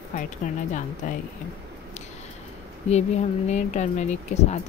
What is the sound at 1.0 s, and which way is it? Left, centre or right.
Speech, left.